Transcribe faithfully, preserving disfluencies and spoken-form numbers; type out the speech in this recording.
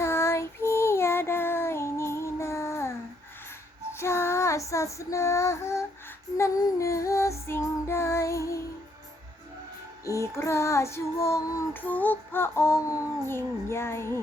ายพี่อย่าได้หนีหน้า ชาติศาสนา นั้นเหนือสิ่งใด อีกราชวงศ์ทุกพระองค์ยิ่งใหญ่